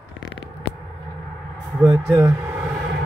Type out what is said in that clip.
But